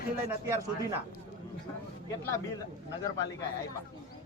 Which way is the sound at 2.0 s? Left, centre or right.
Centre.